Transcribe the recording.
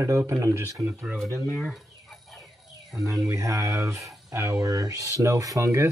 It open, I'm just going to throw it in there. And then we have our snow fungus.